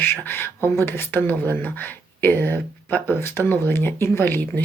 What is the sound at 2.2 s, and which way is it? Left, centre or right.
Speech, left.